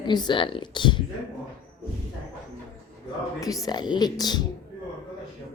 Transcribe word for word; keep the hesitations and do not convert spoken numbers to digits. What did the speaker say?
Güzellik. Güzellik.